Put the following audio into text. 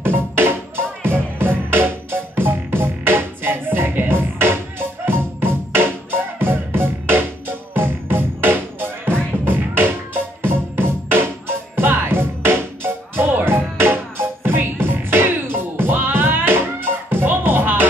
10 seconds. 5, 4, 3, 2, 1. Momoha.